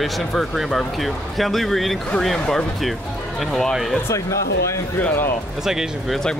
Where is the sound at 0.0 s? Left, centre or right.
Centre.